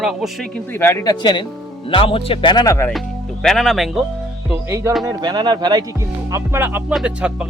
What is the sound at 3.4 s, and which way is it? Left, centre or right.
Speech, centre.